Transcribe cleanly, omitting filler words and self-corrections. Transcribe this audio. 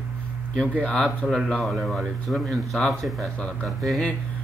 क्योंकि आप सल्लल्लाहु अलैहि वसल्लम इंसाफ से फ़ैसला करते हैं।